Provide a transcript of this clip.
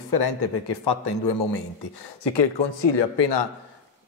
Differente perché è fatta in due momenti, sicché il Consiglio appena